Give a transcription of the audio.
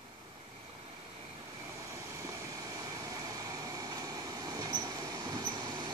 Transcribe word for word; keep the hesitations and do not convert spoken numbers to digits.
(no speech)